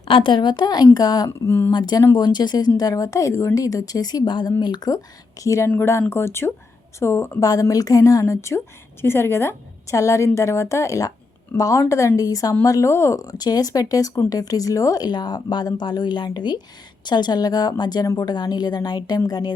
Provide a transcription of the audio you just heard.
ఆ తర్వాత ఇంకా మధ్యాహ్నం భోంచేసేసిన తర్వాత ఇదిగోండి ఇది వచ్చేసి బాదం మిల్క్, ఖీర్ అని కూడా అనుకోవచ్చు. సో బాదం మిల్క్ అయినా అనొచ్చు. చూసారు కదా, చల్లారిన తర్వాత ఇలా బాగుంటుందండి. ఈ సమ్మర్లో చేసి పెట్టేసుకుంటే ఫ్రిడ్జ్లో ఇలా బాదం పాలు ఇలాంటివి చల్ల చల్లగా మధ్యాహ్నం పూట కానీ లేదా నైట్ టైం కానీ.